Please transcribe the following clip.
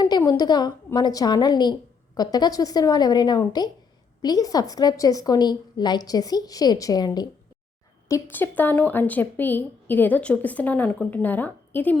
అంటే ముందుగా మన ఛానల్ని కొత్తగా చూస్తున్న వాళ్ళు ఎవరైనా ఉంటే ప్లీజ్ సబ్స్క్రైబ్ చేసుకొని లైక్ చేసి షేర్ చేయండి. టిప్ చెప్తాను అని చెప్పి ఇదేదో చూపిస్తున్నాను అనుకుంటున్నారా? ఇది.